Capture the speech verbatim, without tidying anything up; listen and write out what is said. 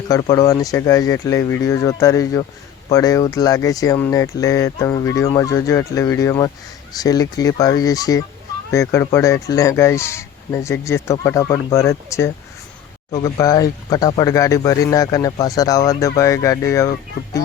ભેખડ પડવાની છે ગાઈઝ, એટલે વિડીયો જોતા રહીજો. પડે એવું જ લાગે છે અમને, એટલે તમે વિડીયોમાં જોજો. એટલે વિડીયોમાં છેલ્લી ક્લિપ આવી જશે ભેખડ પડે એટલે ગાઈસ. અને જગદીશ તો ફટાફટ ભરે જ છે. તો કે ભાઈ, ફટાફટ ગાડી ભરી નાખ અને પાછળ આવવા દે ભાઈ, ગાડી હવે ખૂટી.